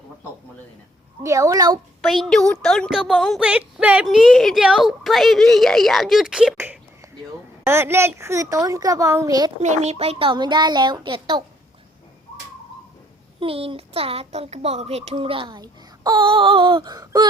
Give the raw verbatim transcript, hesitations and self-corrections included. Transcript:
มันตกมาเลยนะ เดี๋ยวเราไปดูต้นกระบองเพชรแบบนี้ เดี๋ยวพยายามหยุดคลิป เดี๋ยว เออเล่นคือต้นกระบองเพชรไม่มีไปต่อไม่ได้แล้ว เดี๋ยวตก นี่นะจ๊ะต้นกระบองเพชรทั้งหลาย โอ้